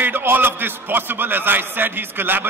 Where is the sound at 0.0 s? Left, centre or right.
Right.